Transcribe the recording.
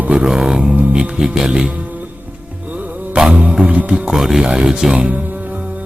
রং নিভে গেলে পাণ্ডুলিপি করে আয়োজন।